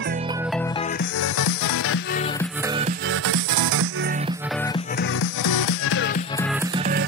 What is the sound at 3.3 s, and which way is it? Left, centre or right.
Music, right.